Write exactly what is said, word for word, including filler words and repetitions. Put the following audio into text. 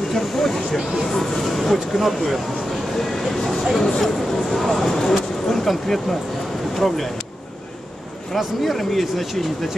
Бутербродике, котика на Б, он конкретно управляем. Размер имеет значение для тех,